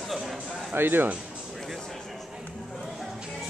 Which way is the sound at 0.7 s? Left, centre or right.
Right.